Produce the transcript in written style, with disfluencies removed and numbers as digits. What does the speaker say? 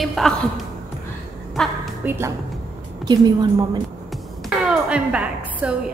Pa ako. Ah, wait lang. Give me one moment. Now I'm back. So,